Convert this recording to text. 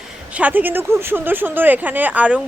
সাথে কিন্তু খুব সুন্দর সুন্দর এখানে আড়ং।